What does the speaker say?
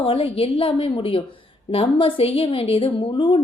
எல்லாமே முடியும். நம்ம செய்ய வேண்டியது முழு.